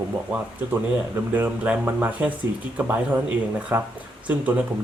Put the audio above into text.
ผมบอกว่าเจ้าตัวนี้เดิมๆแรมมันมาแค่4 กิกะไบต์เท่านั้นเองนะครับ ซึ่งตัวนี้ผม